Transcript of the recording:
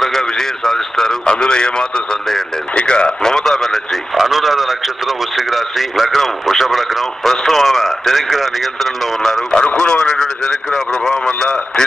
విజయం సాధిస్తారు, అందులో ఏమాత్రం సందేహం లేదు. ఇక మమతా బెనర్జీ, అనురాధ నక్షత్రం, వృశ్చిక రాశి, లగ్నం వృషభ లగ్నం. ప్రస్తుతం ఆమె శనిగ్రహ నియంత్రణలో ఉన్నారు. అనుకూలమైనటువంటి శనిగ్రహ ప్రభావం వల్ల